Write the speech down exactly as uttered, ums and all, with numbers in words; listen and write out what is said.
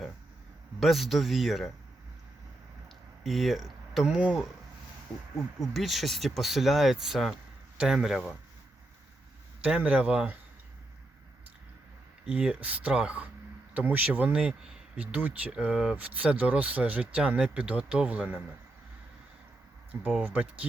Без довіри. І тому у, у більшості поселяється темрява. Темрява і страх, тому що вони йдуть е, в це доросле життя непідготовленими. Бо в батьків